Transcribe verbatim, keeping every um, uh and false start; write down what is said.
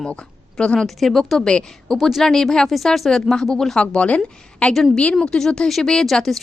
প্রধান অতিথির বক্তব্যে উপজেলা নির্বাহী অফিসার সৈয়দ মাহবুবুল হক বলেন, একজন বীর মুক্তিযোদ্ধা হিসেবে জাতির।